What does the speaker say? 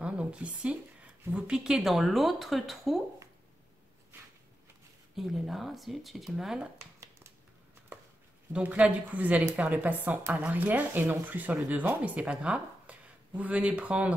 Hein, donc ici, vous piquez dans l'autre trou. Il est là, zut, j'ai du mal. Donc là, du coup, vous allez faire le passant à l'arrière et non plus sur le devant, mais c'est pas grave. Vous venez prendre